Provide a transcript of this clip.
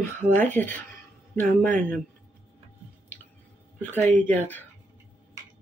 Хватит. Нормально. Пускай едят.